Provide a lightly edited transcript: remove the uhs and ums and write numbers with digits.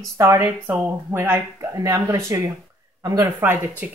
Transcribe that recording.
Started. So and I'm gonna show you, I'm gonna fry the chicken.